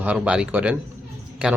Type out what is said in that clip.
ঘর বাড়ি করেন। কেন?